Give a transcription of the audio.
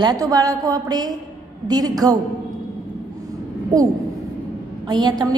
પહેલાં તો બાળકો આપણે દીર્ઘ ઉ, અહીંયા તમને.